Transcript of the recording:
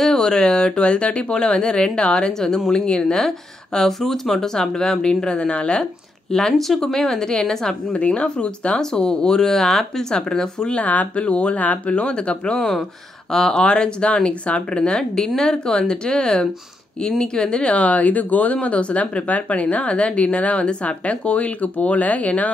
ஒரு 12:30 போல் வந்து 2 ஆரஞ்சு வந்து முழுங்கியிருந்தேன். ஃப்ரூட்ஸ் மட்டும் சாப்பிடுவேன் அப்படின்றதுனால. லஞ்சுக்குமே வந்துட்டு என்ன சாப்பிட்டேன்னு பார்த்தீங்கன்னா ஃப்ரூட்ஸ் தான். ஸோ ஒரு ஆப்பிள் சாப்பிட்ருந்தேன், ஃபுல் ஆப்பிள், ஓல் ஆப்பிளும் அதுக்கப்புறம் ஆரஞ்சு தான் அன்றைக்கி சாப்பிட்ருந்தேன். டின்னருக்கு வந்துட்டு இன்றைக்கி வந்து இது கோதுமை தோசை தான் ப்ரிப்பேர் பண்ணியிருந்தேன். அதான் டின்னராக வந்து சாப்பிட்டேன். கோயிலுக்கு போகல, ஏன்னா